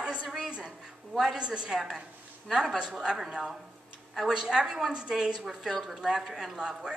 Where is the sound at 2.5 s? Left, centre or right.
Centre.